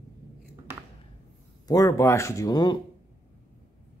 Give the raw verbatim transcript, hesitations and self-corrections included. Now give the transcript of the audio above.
Por baixo de um,